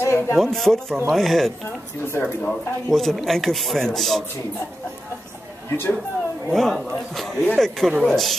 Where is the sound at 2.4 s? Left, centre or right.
Centre.